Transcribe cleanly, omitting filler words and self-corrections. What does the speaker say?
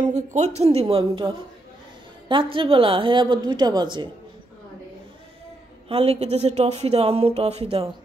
আমাকে কইথন দিব আমি টফি রাত্রেবেলা, হ্যাঁ আবার 2টা বাজে। হালি কইতেছে টফি দাও আম্মু, টফি দাও।